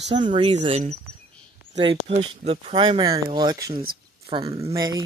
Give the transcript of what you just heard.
Some reason, they pushed the primary elections from May.